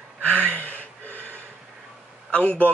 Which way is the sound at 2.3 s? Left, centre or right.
Left.